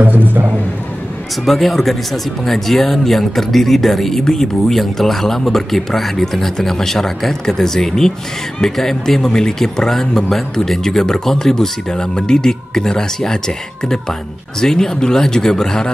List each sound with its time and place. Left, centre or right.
0.0 s speech: right
1.4 s speech: centre